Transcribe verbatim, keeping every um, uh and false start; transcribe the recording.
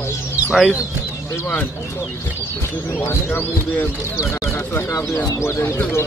Five. Hey man.